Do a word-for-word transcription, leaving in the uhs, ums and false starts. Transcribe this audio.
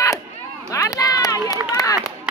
मारला, यही बात।